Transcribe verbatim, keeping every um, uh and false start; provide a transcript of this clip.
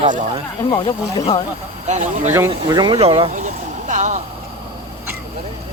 Em bỏ cho cùng rồi. Mình dùng mình dùng cái rồi.